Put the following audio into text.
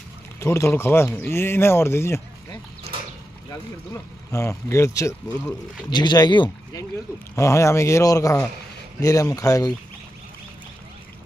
थोड़ा थोड़ा खवा ये इन्हें और दे दिया। हाँ गेर झिक जाएगी वो। हाँ हाँ, हमें गेर और कहाँ गेर हम खाएगा।